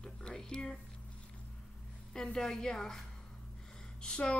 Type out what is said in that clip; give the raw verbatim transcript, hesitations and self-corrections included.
Right here. And, uh, yeah. So.